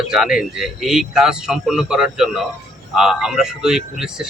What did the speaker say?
জানেন যে এই কাজ সম্পন্ন করার জন্য আমরা শুধু এই পুলিশের।